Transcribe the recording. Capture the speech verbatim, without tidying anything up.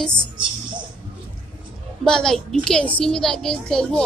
But like you can't see me that good because, well,